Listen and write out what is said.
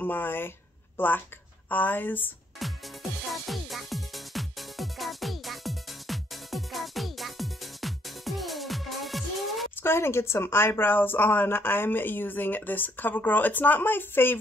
My black eyes. Let's go ahead and get some eyebrows on. I'm using this CoverGirl. It's not my favorite.